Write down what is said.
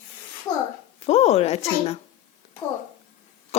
4। 4, আচ্ছা না। 4।